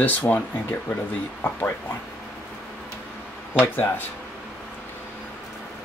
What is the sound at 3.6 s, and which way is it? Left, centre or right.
Speech, left.